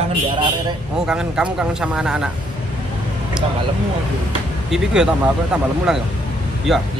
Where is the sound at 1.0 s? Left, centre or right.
Centre.